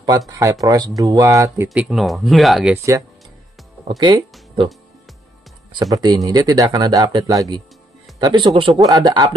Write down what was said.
HyperOS 2.0. Enggak guys ya. Oke, tuh. Seperti ini, dia tidak akan ada update lagi. Tapi syukur-syukur ada update.